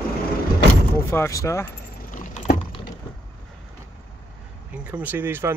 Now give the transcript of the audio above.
All 5-star. You can come and see these vans.